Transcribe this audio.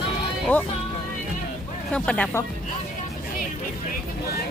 โอ้ เครื่องประดับเขา